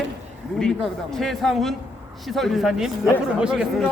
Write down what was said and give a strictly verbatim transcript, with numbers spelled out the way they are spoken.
우리 누굽니까, 그다음에? 최상훈 시설 이사님 앞으로 모시겠습니다.